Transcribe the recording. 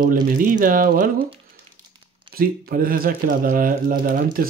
Doble medida o algo. Sí, parece ser que las de adelante.